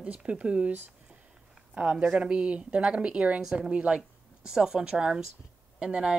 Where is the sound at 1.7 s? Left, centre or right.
Right.